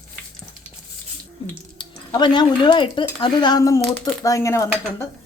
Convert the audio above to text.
അപ്പോൾ ഞാൻ ഉലുവ ഇട്ട് അത് ഇതാന്ന് മൂത്ത് ഇതാ ഇങ്ങനെ വന്നിട്ടുണ്ട്.